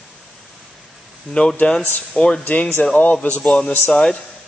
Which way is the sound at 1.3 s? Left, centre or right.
Centre.